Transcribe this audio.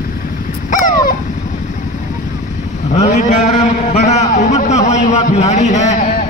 Ravi carrom बड़ा उभरता हुआ युवा खिलाड़ी है।